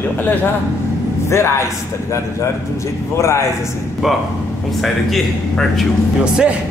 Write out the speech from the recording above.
Ele olha já veraz, tá ligado? Ele já olha de um jeito voraz, assim. Bom, vamos sair daqui? Partiu. E você?